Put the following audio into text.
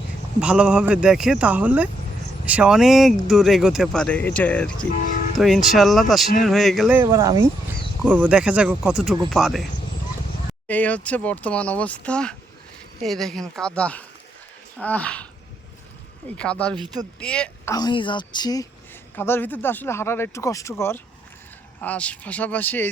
ভালোভাবে দেখে তাহলে সে অনেক দূর এগোতে পারে, এটাই আর কি। তো ইনশাআল্লাহ তাসিনের হয়ে গেলে এবার আমি করব, দেখা যাক ও কতটুকু পারে। এই হচ্ছে বর্তমান অবস্থা। এই দেখেন কাদা, এই কাদার ভিতর দিয়ে আমি যাচ্ছি। কাদার ভিতর দিয়ে আসলে হাঁটাটা একটু কষ্টকর। আর পাশাপাশি এই